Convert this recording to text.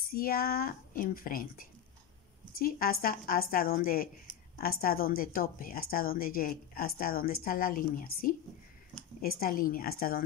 Hacia enfrente, ¿sí? Hasta donde tope, hasta donde llegue, hasta donde está la línea, ¿sí? Esta línea, hasta donde.